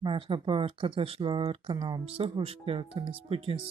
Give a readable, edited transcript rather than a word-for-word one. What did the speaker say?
Merhaba arkadaşlar, kanalımıza hoş geldiniz. Bugün